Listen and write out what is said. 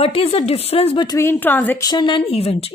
What is the difference between transaction and event?